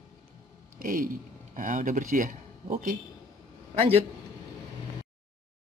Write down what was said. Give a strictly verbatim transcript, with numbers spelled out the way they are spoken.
Hey, nah, udah bersih ya. Oke, lanjut.